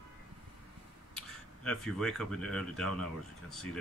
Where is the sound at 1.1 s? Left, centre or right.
Centre.